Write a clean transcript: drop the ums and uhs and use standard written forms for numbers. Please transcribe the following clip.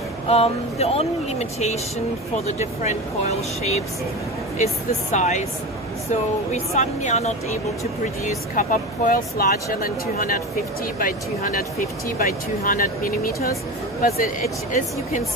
The only limitation for the different coil shapes is the size. So we suddenly are not able to produce CupUp coils larger than 250 by 250 by 200 millimeters. But as you can